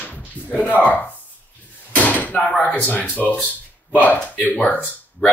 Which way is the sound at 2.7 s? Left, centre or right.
Left.